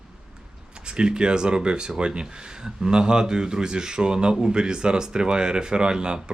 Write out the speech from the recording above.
Скільки я заробив сьогодні. Нагадую, друзі, що на Uber зараз триває реферальна.